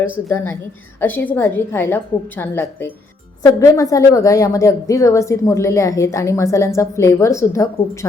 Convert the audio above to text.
सुद्धा नाही. अशीच भाजी खायला खूप छान लागते. सगळे मसाले बघा यामध्ये अगदी व्यवस्थित मुरलेले आहेत आणि मसाल्यांचा फ्लेवरसुद्धा खूप छान.